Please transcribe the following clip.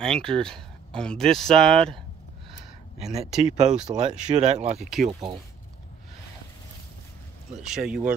Anchored on this side, and that T-post should act like a keel pole. Let's show you where